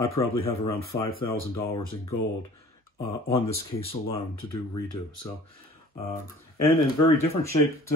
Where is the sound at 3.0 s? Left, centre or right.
Centre.